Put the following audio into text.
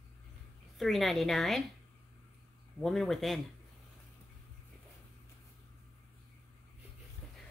$3.99. Woman Within.